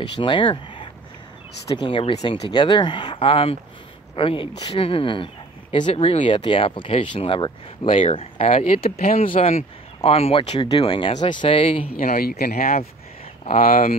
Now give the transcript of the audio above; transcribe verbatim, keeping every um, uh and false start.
Layer, sticking everything together. Um, I mean, is it really at the application lever layer? Uh, it depends on, on what you're doing. As I say, you know, you can have um,